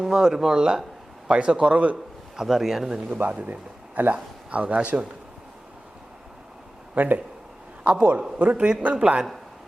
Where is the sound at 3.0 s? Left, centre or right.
Right.